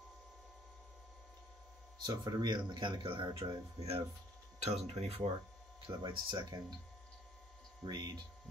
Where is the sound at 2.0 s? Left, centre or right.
Right.